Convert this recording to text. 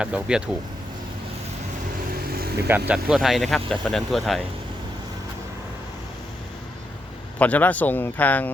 ดอกเบี้ยถูก มีการจัดทั่วไทยนะครับ จัดไฟแนนซ์ทั่วไทย ผ่อนชำระส่งทาง